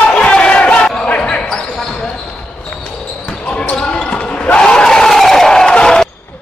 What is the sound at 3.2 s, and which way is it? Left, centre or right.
Basketball bounce, left.